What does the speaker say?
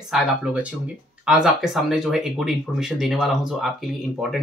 शायद आप लोग अच्छे होंगे। आज आपके सामने जो है एक गुड इन्फॉर्मेशन देने वाला हूं जो आपके लिए इंपॉर्टेंट।